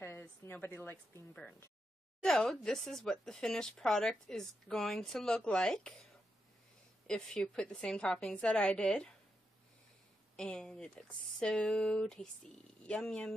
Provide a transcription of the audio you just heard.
Because nobody likes being burned. So this is what the finished product is going to look like if you put the same toppings that I did. And it looks so tasty. Yum, yum.